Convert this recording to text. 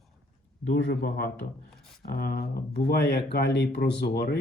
Дуже багато. Буває калій прозорий.